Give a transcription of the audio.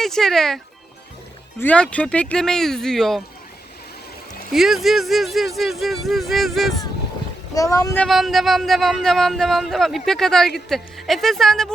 İçeri. Rüya köpekleme yüzüyor. Yüz yüz yüz yüz yüz yüz yüz yüz yüz. Devam devam devam devam devam devam devam. İpe kadar gitti. Efe sen de.